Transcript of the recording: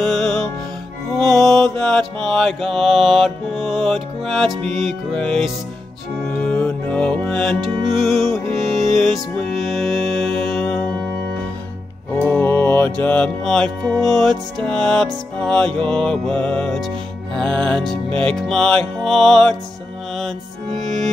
Oh, that my God would grant me grace to know and do his will. Order my footsteps by your word, and make my heart sincere.